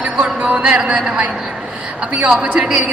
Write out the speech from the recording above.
കൊണ്ടുപോകുന്നായിരുന്നു എന്റെ മൈൻഡിൽ. അപ്പോൾ ഈ ഓപ്പർച്യൂണിറ്റി എനിക്ക്.